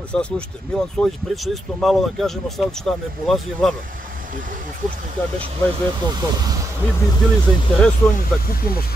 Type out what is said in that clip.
Sad slušajte, Milan Cović priča isto malo, da kažemo sad šta nebulazi vlada. I u Skupštini kada beše 29. oktobra. Mi bi bili zainteresovani da kupimo.